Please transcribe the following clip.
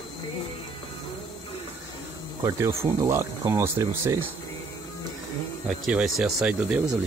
Cortei o fundo lá, como mostrei pra vocês. Aqui vai ser a saída deles ali.